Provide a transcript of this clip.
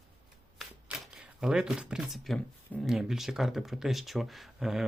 Але тут, в принципі, ні, більше карти про те, що